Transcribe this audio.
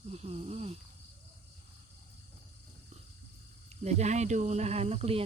อื้อหือ เดี๋ยวจะให้ดูนะคะ นักเรียน